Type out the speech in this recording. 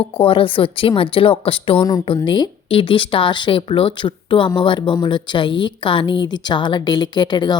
Corals వచ్చి మధ్యలో ఒక స్టోన్ ఉంటుంది. ఇది స్టార్ షేప్ లో చుట్టూ అమ్మవారి బొమ్మలు వచ్చాయి. కానీ ఇది చాలా డెలికేటెడ్ గా.